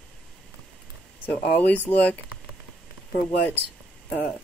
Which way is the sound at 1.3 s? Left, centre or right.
Left.